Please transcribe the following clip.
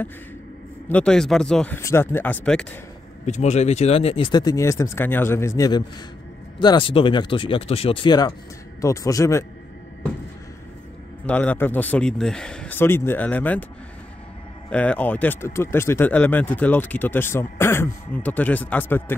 No to jest bardzo przydatny aspekt. Być może, wiecie, no niestety nie jestem skaniarzem, więc nie wiem. Zaraz się dowiem, jak to się otwiera. To otworzymy. No ale na pewno solidny, solidny element. O, i też tutaj te elementy, te lotki to też są, to też jest aspekt.